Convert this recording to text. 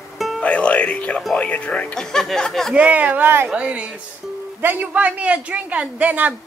Hey, lady, can I buy you a drink? Yeah, right. Ladies. Then you buy me a drink and then I